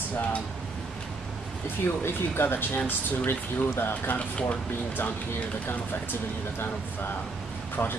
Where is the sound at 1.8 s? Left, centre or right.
Left.